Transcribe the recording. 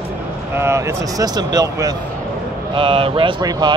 It's a system built with Raspberry Pi.